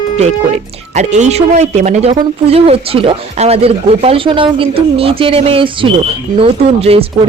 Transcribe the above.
Spray করে। আর এই সময়তে মানে যখন পুজো হচ্ছিল, আমাদের গোপাল সোনাও কিন্তু নিচে নেমে এসেছিল নতুন ড্রেস পরে।